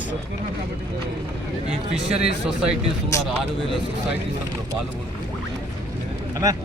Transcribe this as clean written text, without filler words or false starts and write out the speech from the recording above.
ఈ fisheries society సుమారు 6000 societies అందులో పాల్గొంటుంది.